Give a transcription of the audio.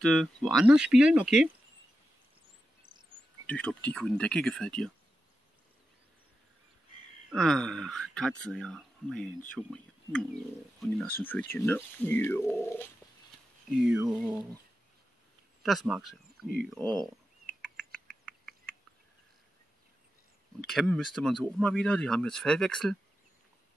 Woanders spielen, okay? Ich glaube, die grüne Decke gefällt dir. Ach, Katze, ja. Mensch, guck mal hier. Oh, und die nassen Pfötchen, ne? Ja. Ja. Das mag sie. Ja. Und kämmen müsste man so auch mal wieder. Die haben jetzt Fellwechsel.